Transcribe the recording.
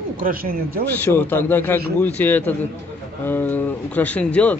Украшение делается. Все, тогда как будете это украшение делать.